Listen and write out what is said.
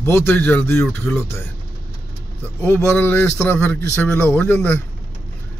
بہت ہی جلدی اٹھ کھلوتا اے۔ تے اوہ بہرحال اس طرح فیر کسے ویلے ہو جاندا اے۔